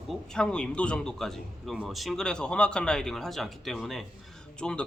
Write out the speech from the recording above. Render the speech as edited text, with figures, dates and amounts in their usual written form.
향후 임도 정도까지, 그리고 뭐 싱글에서 험악한 라이딩을 하지 않기 때문에 조금 더.